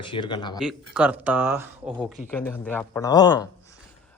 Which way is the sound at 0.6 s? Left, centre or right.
Centre.